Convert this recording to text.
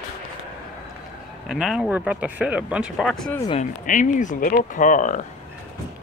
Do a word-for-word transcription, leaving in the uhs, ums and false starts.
And now we're about to fit a bunch of boxes in Amy's little car.